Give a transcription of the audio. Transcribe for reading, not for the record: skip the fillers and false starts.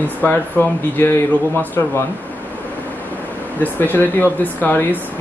Inspired from DJI RoboMaster 1. The specialty of this car is